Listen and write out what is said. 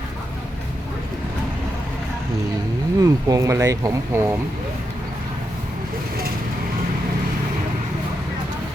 พวงมาลัยหอมหอม